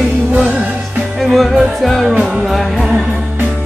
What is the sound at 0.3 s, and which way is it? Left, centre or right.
Music, right.